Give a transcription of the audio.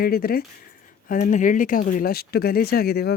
ಹೇಳಿದರೆ ಅದನ್ನು ಹೇಳಲಿಕ್ಕೆ ಆಗೋದಿಲ್ಲ, ಅಷ್ಟು ಗಲೀಜಾಗಿದೆ ಇವಾಗ.